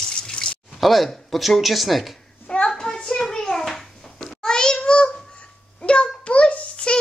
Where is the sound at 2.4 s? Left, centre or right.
Left.